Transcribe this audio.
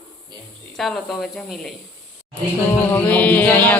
ચાલો તો હવે જમી લઈએ. તો હવે અહીંયા.